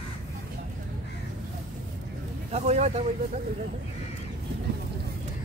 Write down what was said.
থাকো, থাকো, থাকো।